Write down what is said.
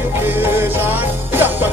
Education.